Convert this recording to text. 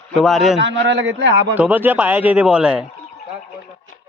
तो बा आर्यन. कान मारायला घेतलाय हा. तो बघ, तुझ्या पायाच्या इथे बॉल आहे.